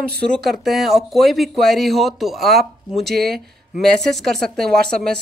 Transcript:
हम शुरू करते हैं और कोई भी क्वेरी हो तो आप मुझे मैसेज कर सकते हैं व्हाट्सएप में।